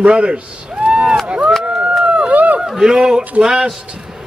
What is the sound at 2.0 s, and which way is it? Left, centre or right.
Run, right.